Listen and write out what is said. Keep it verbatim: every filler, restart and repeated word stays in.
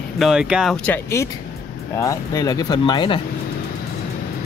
Đời cao chạy ít. Đấy, đây là cái phần máy này.